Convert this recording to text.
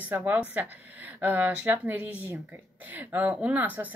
Рисовался шляпной резинкой. У нас